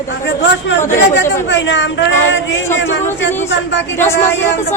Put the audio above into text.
আমরা 10 মাস ধরে বেতন পাই না। আমরা ঋণে মানুষের দোকান বাকি। আমরা।